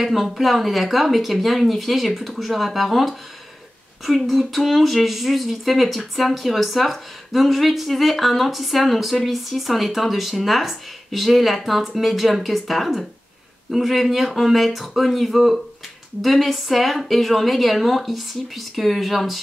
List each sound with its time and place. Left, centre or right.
0.0 s speech: centre